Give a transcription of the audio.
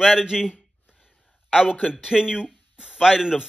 Strategy. I will continue fighting the